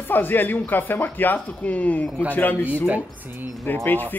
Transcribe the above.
Fazer ali um café macchiato com tiramisu. Sim, de repente.